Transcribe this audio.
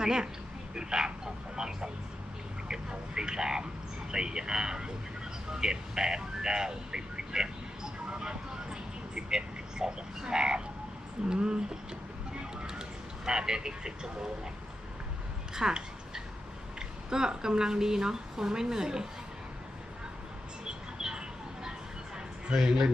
คะเนี่ย ตี 3ของนั่นครับ11 โมงตี 3 4 5 6 7 8 9 10 11 11 12 13 อืม น่าจะอีก10 ชั่วโมงอ่ะ ค่ะ ก็กำลังดีเนาะคงไม่เหนื่อย เพลงเล่น